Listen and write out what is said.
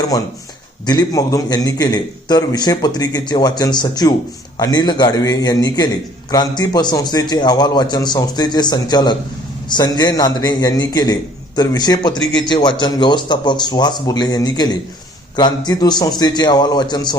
Chairman Dilip Magdum यांनी केले, तर विषय पत्रिकेचे वाचन सचिव अनिल गाडवे यांनी केले. क्रांती पतसंस्थेचे अहवाल वाचन संस्थेचे संचालक संजय नांदणे यांनी केले, तर विषय पत्रिकेचे वाचन व्यवस्थापक सुहास बुर्ले यांनी केले. क्रांती दूध संस्थेचे अहवाल वाचन.